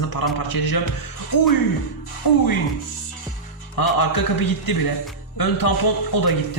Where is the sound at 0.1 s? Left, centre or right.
Left.